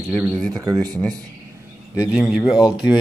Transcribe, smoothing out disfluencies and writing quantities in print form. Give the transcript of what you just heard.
Şekilde bileziği takabilirsiniz. Dediğim gibi 6 ve